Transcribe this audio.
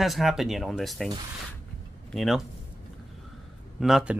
Has happened yet on this thing, you know? Nothing.